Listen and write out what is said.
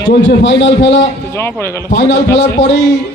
চলছে ফাইনাল খেলা। জমা পড়ে গেল। ফাইনাল খেলার পরেই।